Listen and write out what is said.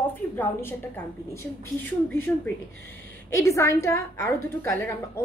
Coffee brownish একটা combination, ভীষণ ভীষণ প্রিটি এই ডিজাইনটা। আরো দুটো কালার আমরা।